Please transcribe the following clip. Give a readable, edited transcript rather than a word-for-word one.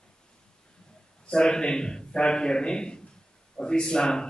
Szeretném felkérni az iszlám.